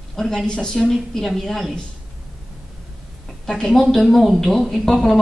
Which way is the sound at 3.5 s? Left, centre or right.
Centre.